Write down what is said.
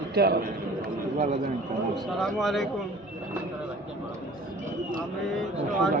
আসসালামু আলাইকুম। আমি সোহাগ।